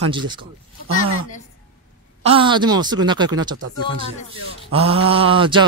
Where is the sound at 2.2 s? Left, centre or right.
Centre.